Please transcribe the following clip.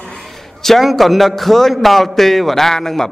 ចឹងក៏នឹកឃើញដល់ទេវតានឹងមក។